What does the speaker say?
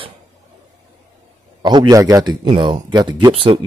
I hope y'all got the, you know, got the gips,